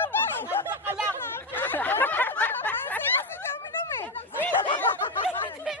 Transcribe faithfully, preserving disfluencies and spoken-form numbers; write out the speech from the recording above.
Maganda ka lang. Kasi kami naman.